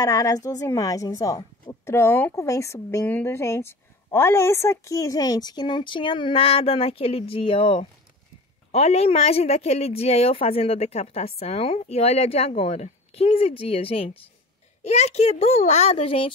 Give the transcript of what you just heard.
Comparar as duas imagens, ó. O tronco vem subindo, gente. Olha isso aqui, gente, que não tinha nada naquele dia, ó. Olha a imagem daquele dia eu fazendo a decapitação e olha a de agora. 15 dias, gente. E aqui do lado, gente,